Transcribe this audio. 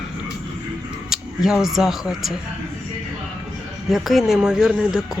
Я у захваті. Який неймовірний декор.